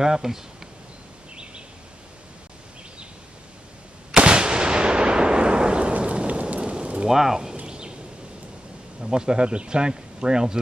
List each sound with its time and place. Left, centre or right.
0.0 s speech: centre
1.3 s a sound: right
4.1 s artillery fire: right
5.9 s rain: right
7.1 s speech: centre
7.6 s a sound: right
9.0 s speech: centre